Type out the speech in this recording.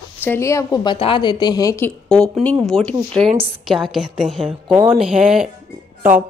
चलिए आपको बता देते हैं कि opening voting trends क्या कहते हैं, कौन है टॉप।